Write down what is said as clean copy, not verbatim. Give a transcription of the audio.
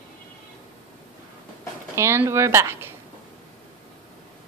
And we're back.